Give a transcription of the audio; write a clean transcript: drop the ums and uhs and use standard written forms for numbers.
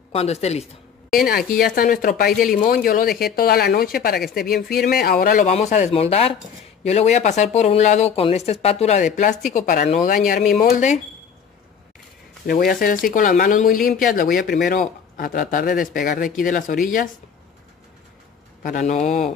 Cuando esté listo. Bien, aquí ya está nuestro pay de limón. Yo lo dejé toda la noche para que esté bien firme. Ahora lo vamos a desmoldar. Yo le voy a pasar por un lado con esta espátula de plástico para no dañar mi molde. Le voy a hacer así con las manos muy limpias. Le voy a primero a tratar de despegar de aquí de las orillas para no